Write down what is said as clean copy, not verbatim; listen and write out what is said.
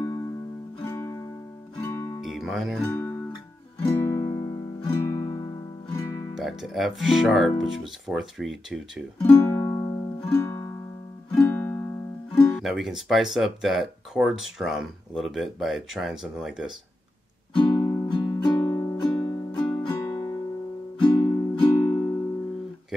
E minor, back to F sharp, which was 4 3 2 2. Now we can spice up that chord strum a little bit by trying something like this.